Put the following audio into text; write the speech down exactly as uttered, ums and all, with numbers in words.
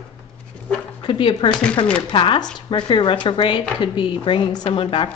Could be a person from your past. Mercury retrograde could be bringing someone back.